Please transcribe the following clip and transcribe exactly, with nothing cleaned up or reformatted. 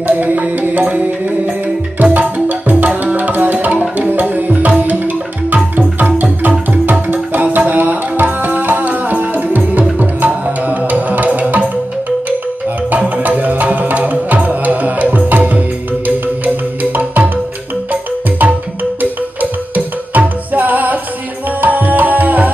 Saksina.